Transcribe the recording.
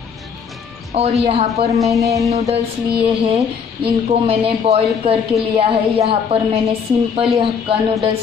और यहाँ पर मैंने नूडल्स लिए हैं, इनको मैंने बॉईल करके लिया है। यहाँ पर मैंने सिंपल हक्का नूडल्स।